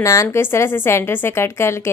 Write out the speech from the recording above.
नान को इस तरह से सेंटर से कट करके।